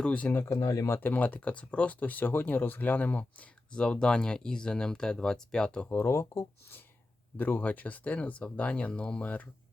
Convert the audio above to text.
Друзі, на каналі Математика це просто. Сьогодні розглянемо завдання із НМТ 25-го року. Друга частина, завдання номер